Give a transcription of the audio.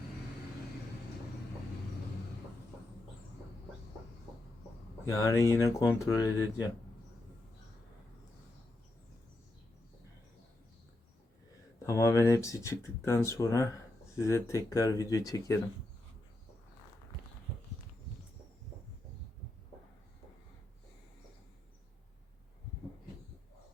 Yarın yine kontrol edeceğim. Tamamen hepsi çıktıktan sonra size tekrar video çekerim.